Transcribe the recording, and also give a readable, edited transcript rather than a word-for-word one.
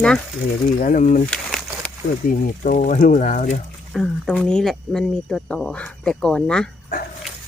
นะ เลยดีกันนะมัน ตัวตีมีโตกันนู่นแล้วเดียว เออตรงนี้แหละมันมีตัวต่อแต่ก่อนนะ